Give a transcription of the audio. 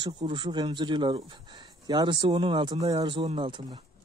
Kuruşuk emziriyorlar. Yarısı onun altında, yarısı onun altında.